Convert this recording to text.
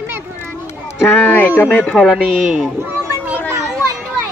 ใช่เจ้าแม่ธรณี มันมีปลาอ้วนด้วย